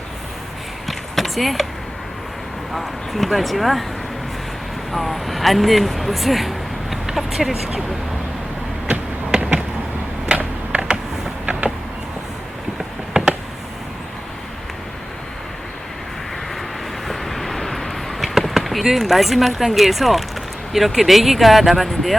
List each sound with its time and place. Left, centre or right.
0.9 s a sound: centre
2.7 s speech: centre
4.9 s speech: centre
8.9 s basketball bounce: right
10.3 s a sound: right
17.1 s vehicle: centre
20.7 s speech: centre